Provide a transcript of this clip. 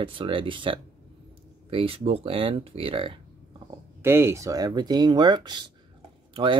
It's already set. Facebook and Twitter. Okay, so everything works.